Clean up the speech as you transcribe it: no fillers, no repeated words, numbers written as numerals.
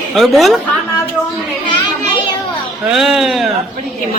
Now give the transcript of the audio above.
હવે બોલ. હા.